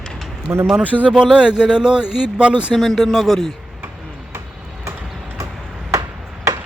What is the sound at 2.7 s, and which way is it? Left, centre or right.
Speech, centre.